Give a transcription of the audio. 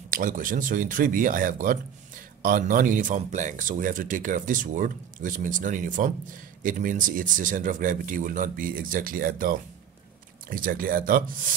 Other question. So in 3b, I have got a non-uniform plank. So we have to take care of this word, which means non-uniform. It means its center of gravity will not be exactly at the